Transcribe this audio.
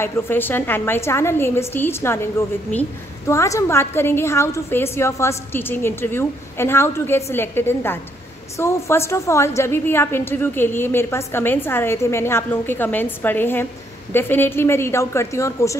Profession and my channel name is Teach Learn and Grow with me. तो आज हम बात करेंगे how to face your first teaching interview and how to get selected in that. So first of all, जब भी आप interview के लिए मेरे पास कमेंट्स आ रहे थे, मैंने आप लोगों के कमेंट्स पढ़े हैं, डेफिनेटली मैं रीड आउट करती हूँ और कोशिश।